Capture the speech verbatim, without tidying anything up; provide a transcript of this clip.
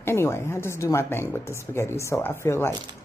Anyway, I just do my thing with the spaghetti. So I feel like